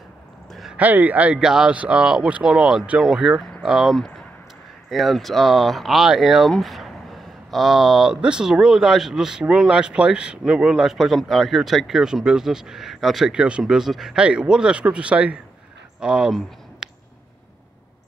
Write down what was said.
Hey guys, what's going on? General here. I am, this is a really nice place. Really nice place. I'm here to take care of some business. I'll take care of some business. Hey, what does that scripture say?